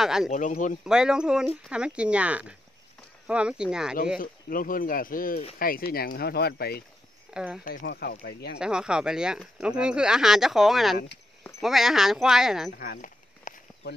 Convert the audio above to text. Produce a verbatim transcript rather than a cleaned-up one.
อัน บ่ลงทุน บ่ได้ลงทุนให้มันกินหญ้าเพราะว่ามันกินหญ้าเด้ ลงทุนลงทุนก็ซื้อไข่ซื้อหยังเขาทอดไป เออ ใส่ห่อข้าวไปเลี้ยง ใส่หัวเข่าไปเลี้ยง ลงทุนคืออาหารเจ้าของอันนั้นบ่แม่นอาหารควายอันนั้น อาหารคน